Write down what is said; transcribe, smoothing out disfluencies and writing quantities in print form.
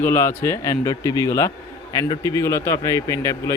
গুলো আছে Android টিভিগুলো, Android টিভিগুলো তো আপনার এই পেন ড্রাইভগুলো।